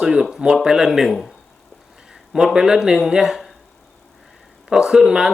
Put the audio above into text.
สุญูดหมดไปละหนึ่ง หมดไปละหนึ่งเนี่ย พอขึ้นมา